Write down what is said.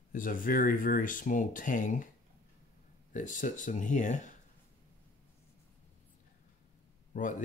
There's a very, very small tang that sits in here, right